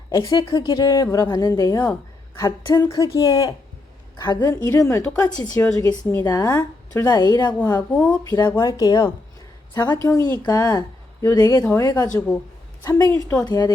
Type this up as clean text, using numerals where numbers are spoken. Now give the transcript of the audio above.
X의 크기를 물어봤는데요. 같은 크기의 각은 이름을 똑같이 지어주겠습니다. 둘 다 A라고 하고 B라고 할게요. 사각형이니까 요 4개 더해가지고 360도가 돼야.